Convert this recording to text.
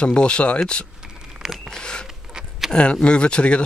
On both sides and move it to the other